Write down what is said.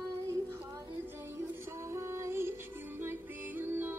Harder than you fight, you might be alone.